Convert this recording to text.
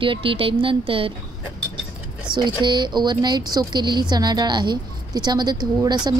T time नंतर. सो इथे overnight सोक केलेली चणा डाळ आहे, तिच्यामध्ये थोडासा.